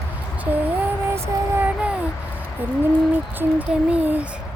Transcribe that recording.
Çevreselerle elim için temiz.